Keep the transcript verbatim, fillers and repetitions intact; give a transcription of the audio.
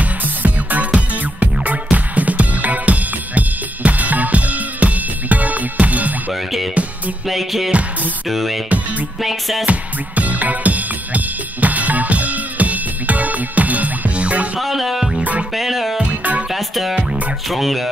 Work it, make it, do it, makes us harder, better, faster, stronger.